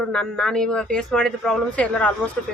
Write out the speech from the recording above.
ನಾನು ಇವಾಗ ಫೇಸ್ ಮಾಡಿದ ಪ್ರಾಬ್ಲಮ್ಸ್ ಎಲ್ಲರೂ ಆಲ್ಮೋಸ್ಟ್.